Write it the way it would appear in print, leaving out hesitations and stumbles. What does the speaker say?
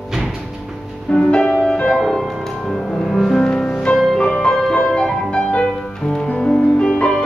(no speech)